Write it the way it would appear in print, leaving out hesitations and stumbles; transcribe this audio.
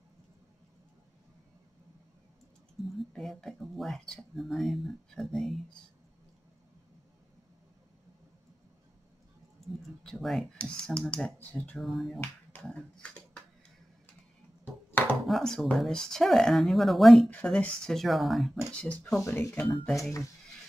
Might be a bit wet at the moment for these. You have to wait for some of it to dry off first. That's all there is to it, and then you've got to wait for this to dry, which is probably going to be